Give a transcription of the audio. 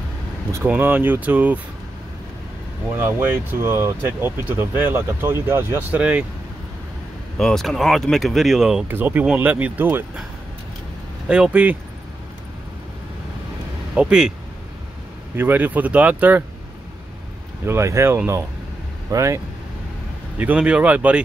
What's going on, YouTube? We're on our way to take Opie to the vet, like I told you guys yesterday. It's kind of hard to make a video though, because Opie won't let me do it. Hey, Opie. Opie, you ready for the doctor? You're like, hell no, right? You're gonna be all right, buddy.